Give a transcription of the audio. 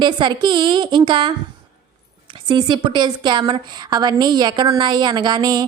ఉండేసరికి ఇంకా CC footage camera అవన్నీ ఎక్కడున్నాయి అనగానే.